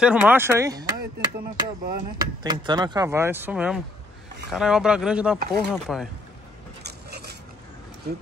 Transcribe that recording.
Terceiro macho aí? Tamo aí tentando acabar, né? Tentando acabar, isso mesmo. Cara, é obra grande da porra, pai.